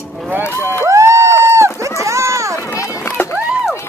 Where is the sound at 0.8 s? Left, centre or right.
Right.